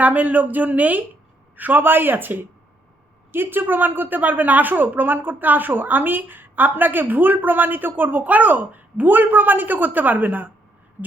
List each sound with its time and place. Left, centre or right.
0.0 s a woman's voice: right